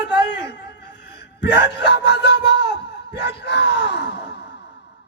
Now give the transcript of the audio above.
नाही. पेटला माझा बाप, पेटला.